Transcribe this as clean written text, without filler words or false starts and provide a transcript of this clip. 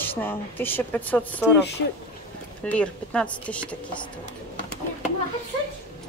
1540 лир, 15 тысяч такие стоят.